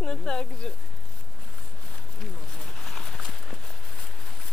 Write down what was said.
Так же.